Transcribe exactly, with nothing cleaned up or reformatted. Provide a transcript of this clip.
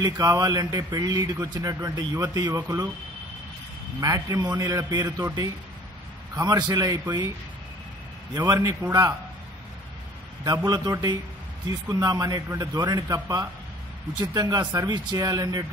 పెళ్లి కావాలంటే పెళ్లికి వచ్చినటువంటి యువతి యువకులు మ్యాట్రిమోనీల పేరుతోటి కమర్షియల్ అయిపోయి ఎవరిని కూడా డబ్బులతోటి తీసుకుందామనేటువంటి ధోరణి తప్ప ఉచితంగా సర్వీస్ చేయాలనే.